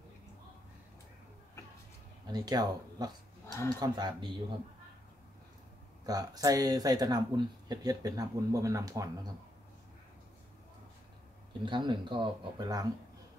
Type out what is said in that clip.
อันนี้แก้วรักทำความสะอาดดีอยู่ครับ ก็ใส่แต่น้ำอุ่นเฮ็ดเป็นน้ำอุ่นบ่แม่นน้ำร้อนนะครับ กินครั้งหนึ่งก็ออกไปล้าง